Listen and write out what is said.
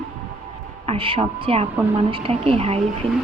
আর সবচেয়ে আপন মানুষটাকেই হারিয়ে ফেলি।